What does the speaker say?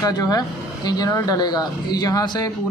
जो है engine oil डलेगा। यहाँ से पूरा।